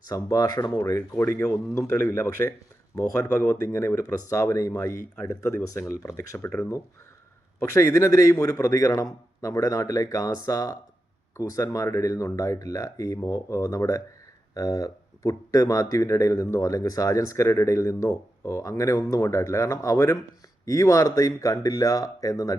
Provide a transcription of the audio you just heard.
സംഭാഷണമോ റെക്കോർഡിങ്ങോ ഒന്നും തെളിവില്ല. പക്ഷേ മോഹൻ ഭഗവത് ഇങ്ങനെ ഒരു പ്രസ്താവനയുമായി അടുത്ത ദിവസങ്ങളിൽ പ്രത്യക്ഷപ്പെട്ടിരുന്നു. പക്ഷേ ഇതിനെതിരെയും ഒരു പ്രതികരണം നമ്മുടെ നാട്ടിലെ കാസ കൂസന്മാരുടെ ഇടയിൽ നിന്നുണ്ടായിട്ടില്ല. ഈ നമ്മുടെ പുട്ട് മാത്യുവിന്റെ ഇടയിൽ നിന്നോ അല്ലെങ്കിൽ സാജൻസ്കരയുടെ ഇടയിൽ നിന്നോ അങ്ങനെ ഒന്നും ഉണ്ടായിട്ടില്ല. കാരണം അവരും ഈ വാർത്തയും കണ്ടില്ല എന്ന്.